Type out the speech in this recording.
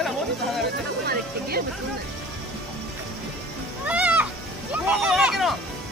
もうちょっと離れて。ここまで来てゲームすんなよ。おお、開けろ。